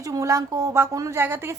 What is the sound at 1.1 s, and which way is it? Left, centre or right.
Speech, right.